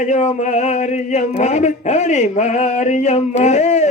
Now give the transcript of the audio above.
Mariamma, அடி மாரியம்மா.